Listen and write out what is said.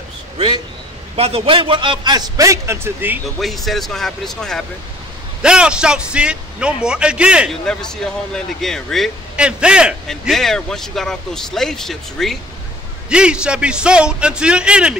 Read. By the way whereof I spake unto thee. The way he said it's going to happen, it's going to happen. Thou shalt see it no more again. You'll never see your homeland again. Read. And there, once you got off those slave ships, read. Ye shall be sold unto your enemies.